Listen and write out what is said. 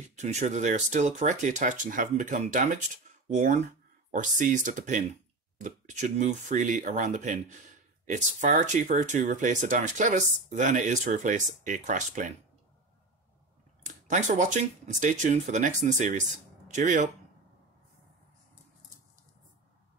To ensure that they are still correctly attached and haven't become damaged, worn, or seized at the pin. It should move freely around the pin. It's far cheaper to replace a damaged clevis than it is to replace a crashed plane. Thanks for watching and stay tuned for the next in the series. Cheerio!